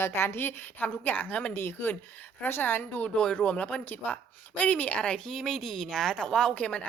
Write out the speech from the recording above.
การที่ทำทุกอย่างให้มันดีขึ้น เพราะฉะนั้นดูโดยรวมแล้วเปิ้ลคิดว่าไม่ได้มีอะไรที่ไม่ดีนะ แต่ว่าโอเคมัน